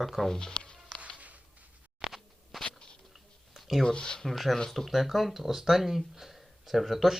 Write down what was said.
Аккаунт. І от вже наступний аккаунт, останній. Це вже точно.